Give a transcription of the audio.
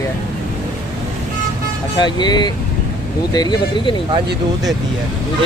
अच्छा, ये दूध दे रही है बकरी के नहीं? हाँ जी, दूध देती है।